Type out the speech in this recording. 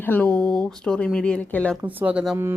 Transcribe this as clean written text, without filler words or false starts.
Hello, story മീഡിയയിലേക്ക് എല്ലാവർക്കും സ്വാഗതം.